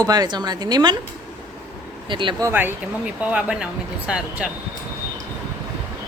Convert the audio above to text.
ભાવે છે હમણાંથી, નહીં માનું? એટલે પૌવા, ઈ કે મમ્મી પૌવા બનાવો. મેં કીધું સારું, ચાલો.